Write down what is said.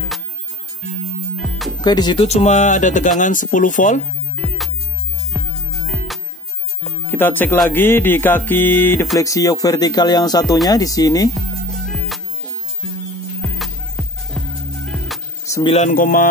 Oke, di situ cuma ada tegangan 10 volt. Kita cek lagi di kaki defleksi yoke vertikal yang satunya di sini. 9,5.